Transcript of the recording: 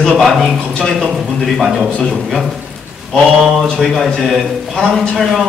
많이 걱정했던 부분들이 많이 없어졌고요. 저희가 이제 화랑 촬영.